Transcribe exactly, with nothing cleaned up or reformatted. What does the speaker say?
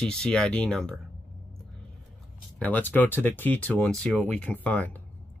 C C I D number. Now let's go to the key tool and see what we can find.